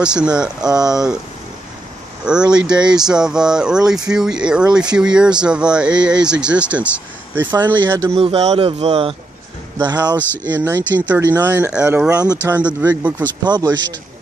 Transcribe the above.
In the early days of early few years of AA's existence. They finally had to move out of the house in 1939 at around the time that the Big Book was published.